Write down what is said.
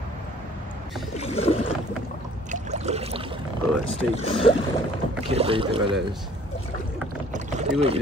Oh, that stinks. I can't breathe through my nose. You